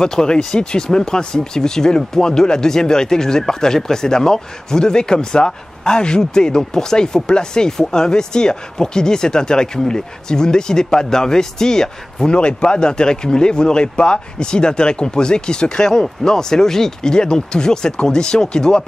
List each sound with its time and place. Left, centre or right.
0.0 s speech: centre
12.3 s speech: left